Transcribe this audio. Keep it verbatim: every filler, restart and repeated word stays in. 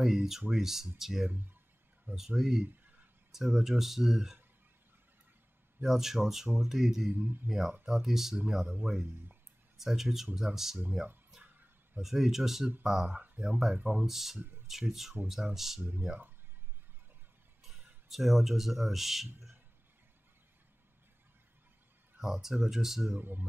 位移除以时间，呃，所以这个就是要求出第零秒到第十秒的位移，再去除上十秒，呃，所以就是把两百公尺去除上十秒，最后就是二十。好，这个就是我们。